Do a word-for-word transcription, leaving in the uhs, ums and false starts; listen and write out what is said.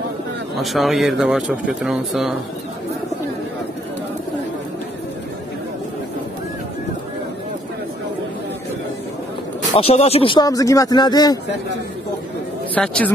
Aşağı yerdə var, çox götürən olsa. Aşağıdakı quşlarımızın qiyməti nədir? səkkiz.